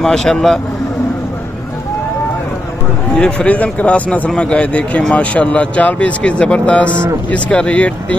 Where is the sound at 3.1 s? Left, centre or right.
Centre.